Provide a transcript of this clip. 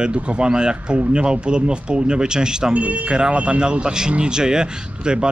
Edukowana jak południowa, bo podobno w południowej części tam w Kerala, tam na dół tak się nie dzieje. Tutaj